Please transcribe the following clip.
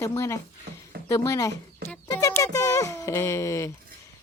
ตบมือหน่อย ตบมือหน่อย เออ